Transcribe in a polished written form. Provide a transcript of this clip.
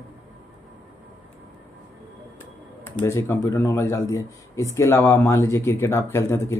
Basic computer knowledge डाल दिए। इसके अलावा मान लीजिए क्रिकेट आप खेलते हैं तो।